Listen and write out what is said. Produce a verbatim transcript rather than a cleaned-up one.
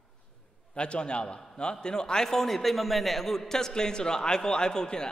ဒါကြော်ညာပါနော်။သင်တို့ iPhone တွေသိပ်မမက်နဲ့အခု touch screen ဆိုတော့ iPhone iPhone ဖြစ်နေ။